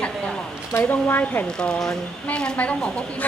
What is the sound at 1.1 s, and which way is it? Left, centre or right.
A woman's voice, left.